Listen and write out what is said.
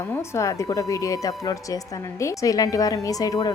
So అది కూడా video అయితే అప్లోడ్ చేస్తానండి. సో ఇలాంటి వారు మీ సైడ్ కూడా.